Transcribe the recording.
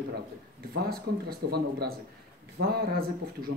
Prawdy. Dwa skontrastowane obrazy. Dwa razy powtórzone.